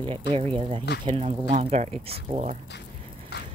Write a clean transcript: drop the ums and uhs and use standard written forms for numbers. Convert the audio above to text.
Area that he can no longer explore.